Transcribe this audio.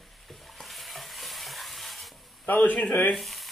倒入清水。